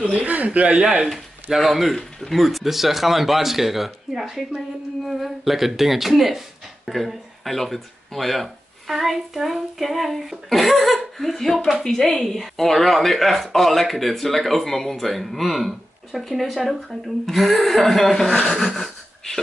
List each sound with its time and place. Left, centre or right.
0.0 s speech: right
1.6 s speech: centre
18.8 s a sound: centre